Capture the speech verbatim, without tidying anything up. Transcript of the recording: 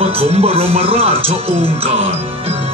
ปฐมบรมราชโองการ